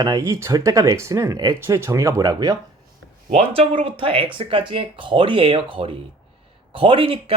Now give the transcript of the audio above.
이 절대값 x는 애초에 정의가 뭐라고요? 원점으로부터 x까지의 거리예요, 거리. 거리니까.